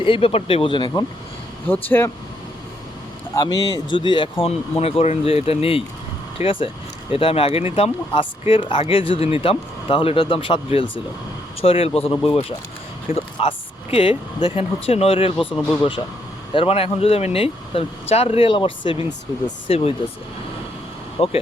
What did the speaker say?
এই ব্যাপারটাই বোঝেন। এখন হচ্ছে আমি যদি এখন মনে করেন যে এটা নেই, ঠিক আছে, এটা আমি আগে নিতাম, আজকের আগে যদি নিতাম তাহলে এটার দাম 7 রিয়াল ছিল, 6 রিয়াল 95 পয়সা। কিন্তু আজকে দেখেন হচ্ছে 9 রিয়াল 95 পয়সা। এর মানে এখন যদি আমি নেই তাহলে 4 রিয়াল আমার সেভিংস হইতেছে, সেভ হইতেছে। ওকে।